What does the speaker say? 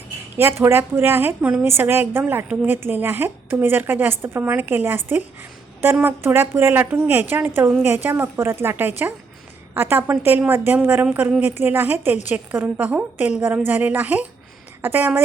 या थोड्या पुऱ्या आहेत म्हणून मी सगळ्या एकदम लाटून घेतलेल्या आहेत. तुम्ही जर का जास्त प्रमाण केल्या असतील तर मग थोड्या पुऱ्या लाटून घ्यायच्या आणि तळून घ्यायच्या, मग परत लाटायच्या. आता आपण तेल मध्यम गरम करून घेतलेलं आहे. तेल चेक करून पाहू. तेल गरम झालेलं आहे. आता यामध्ये